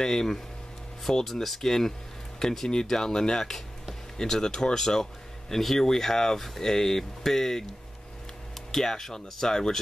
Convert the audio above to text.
Same folds in the skin continue down the neck into the torso, and here we have a big gash on the side, which